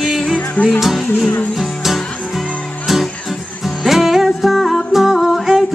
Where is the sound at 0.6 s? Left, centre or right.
Left.